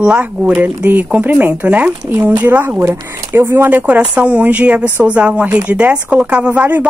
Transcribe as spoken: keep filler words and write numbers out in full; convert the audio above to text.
Largura, de comprimento, né? E um de largura. Eu vi uma decoração onde a pessoa usava uma rede dessa e colocava vários